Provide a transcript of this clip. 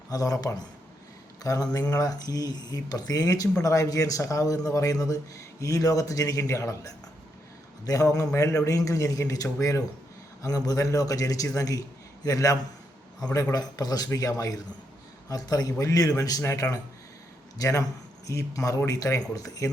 അതുറപ്പാണ്. കാരണം നിങ്ങളെ ഈ പ്രത്യേകിച്ചും പിണറായി വിജയൻ സഖാവ് എന്ന് പറയുന്നത് ഈ ലോകത്ത് ജനിക്കേണ്ട ആളല്ല. അദ്ദേഹം അങ്ങ് മേളിൽ എവിടെയെങ്കിലും ജനിക്കേണ്ടി, ചൊവ്വയിലോ അങ്ങ് ബുധനിലോ ഒക്കെ ജനിച്ചിരുന്നെങ്കിൽ ഇതെല്ലാം അവിടെ കൂടെ പ്രദർശിപ്പിക്കാമായിരുന്നു. അത്രയ്ക്ക് വലിയൊരു മനുഷ്യനായിട്ടാണ് ജനം ഈ മറുപടി ഇത്രയും കൊടുത്ത്.